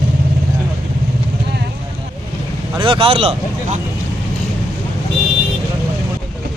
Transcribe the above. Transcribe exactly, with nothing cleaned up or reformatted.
అదిగో కారులో.